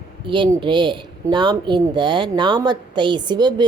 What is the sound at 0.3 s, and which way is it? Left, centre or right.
A woman's voice, centre.